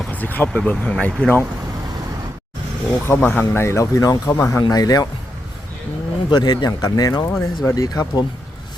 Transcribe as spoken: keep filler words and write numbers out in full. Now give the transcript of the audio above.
ก็สิเข้าไปเบิ่งข้างในพี่น้อง โอ้เข้ามาข้างในแล้วพี่น้องเข้ามาข้างในแล้ว อืมเพิ่นเห็นอย่างกันแน่นอนเนี่ยสวัสดีครับผม